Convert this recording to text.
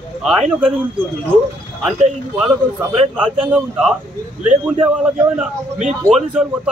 ఆయన ఒక దగ్గర తిరుగుతుండు. అంటే ఇది వాళ్ళకు సపరేట్ రాజ్యాంగం ఉందా, లేకుంటే వాళ్ళకి ఏమైనా మీ పోలీసు వాళ్ళు?